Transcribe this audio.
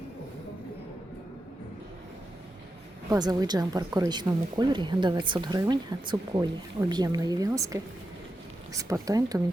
Базовий джемпер в коричневому кольорі 900 гривень, цупкої об'ємної в'язки з патентом.